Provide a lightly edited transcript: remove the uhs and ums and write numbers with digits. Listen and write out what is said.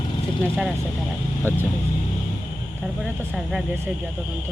Signature আছে তারা। আচ্ছা। তারপরে তো স্যাররা গেছে গিয়া তদন্ত।